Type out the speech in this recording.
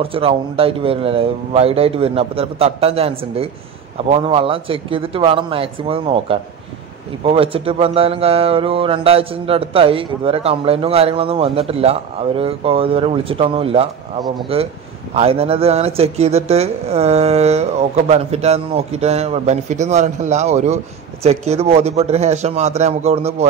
കുറച്ച് റൗണ്ടായിട്ട് വരുന്നില്ല, വൈഡായിട്ട് വരുന്നത്. അപ്പോൾ ചിലപ്പോൾ തട്ടാൻ ചാൻസ് ഉണ്ട്. അപ്പോൾ ഒന്ന് വെള്ളം ചെക്ക് ചെയ്തിട്ട് വേണം മാക്സിമം ഇത് നോക്കാൻ. ഇപ്പോൾ വെച്ചിട്ട് ഇപ്പോൾ എന്തായാലും ഒരു രണ്ടാഴ്ചന്റെ അടുത്തായി, ഇതുവരെ കംപ്ലൈൻറ്റും കാര്യങ്ങളൊന്നും വന്നിട്ടില്ല. അവർ ഇതുവരെ വിളിച്ചിട്ടൊന്നുമില്ല. അപ്പോൾ നമുക്ക് ആദ്യം തന്നെ ഇത് അങ്ങനെ ചെക്ക് ചെയ്തിട്ട് ഒക്കെ ബെനിഫിറ്റാണെന്ന് നോക്കിയിട്ട്, ബെനിഫിറ്റ് എന്ന് പറയണില്ല, ഒരു ചെക്ക് ചെയ്ത് ബോധ്യപ്പെട്ടതിന് ശേഷം മാത്രമേ നമുക്ക് ഇവിടുന്ന്.